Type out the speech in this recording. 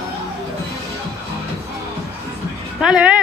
Dale, ven.